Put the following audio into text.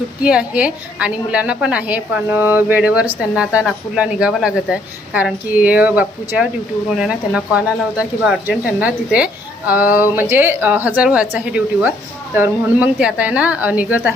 सुट्टी आहे आणि मुलांना पण आहे, पण वेळेवरच त्यांना आता नागपूरला निघावं लागत आहे, कारण की बापूच्या ड्युटीवरून आहे ना त्यांना कॉल आला होता की बा अर्जंट त्यांना तिथे म्हणजे हजर व्हायचं आहे ड्युटीवर. तर म्हणून मग ते आता आहे ना निघत आहे.